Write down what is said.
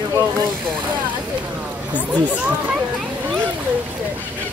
Здесь.